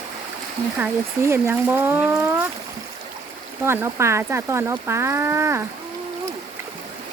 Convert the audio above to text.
นี่ค่ะ FC เห็นยังบ่ ตอนเอาปลาจ้าตอนเอาปลา